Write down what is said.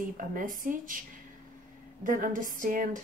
A message, then understand.